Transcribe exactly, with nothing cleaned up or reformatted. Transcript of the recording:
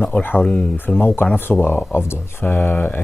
حول في الموقع نفسه بقى أفضل. ف.